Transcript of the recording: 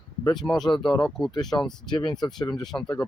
Być może do roku 1970.